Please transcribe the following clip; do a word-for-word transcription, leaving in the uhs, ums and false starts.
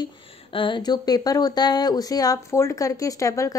जो पेपर होता है उसे आप फोल्ड करके स्टेपल कर।